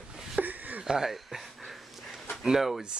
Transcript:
Alright. Nose.